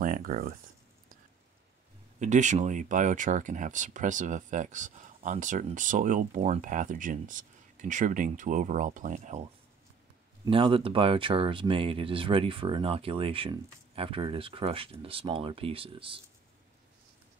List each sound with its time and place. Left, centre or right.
0.0 s speech: right
2.1 s speech: right